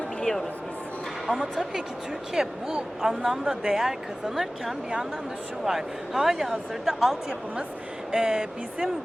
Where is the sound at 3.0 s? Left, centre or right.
Centre.